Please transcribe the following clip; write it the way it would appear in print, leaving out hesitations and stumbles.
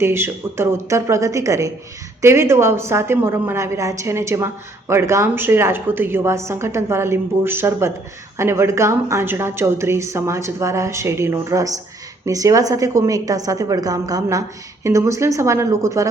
દેશ ઉત્તરોત્તર પ્રગતિ કરે તેવી દુઆઓ સાથે મોહરમ મનાવી રહ્યા છે અને જેમાં વડગામ શ્રી રાજપૂત યુવા સંગઠન દ્વારા લીંબુ શરબત અને વડગામ આંજણા ચૌધરી સમાજ દ્વારા શેરડીનો રસની સેવા સાથે કોમી એકતા સાથે વડગામ ગામના હિન્દુ મુસ્લિમ સમાજના લોકો દ્વારા.